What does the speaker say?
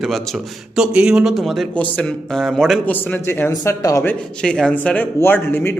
পারছো। তো এই হলো তোমাদের কোশ্চেন, মডেল কোশ্চেনের যে অ্যান্সারটা হবে সেই অ্যান্সারে ওয়ার্ড লিমিট।